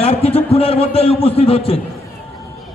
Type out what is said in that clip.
আর কিছুক্ষণের মধ্যেই উপস্থিত হচ্ছেন।